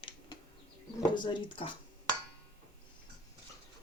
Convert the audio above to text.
Буде зарідка.